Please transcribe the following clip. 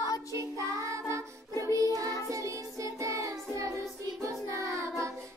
Očichává, probíhá celým světem, s radostí poznává.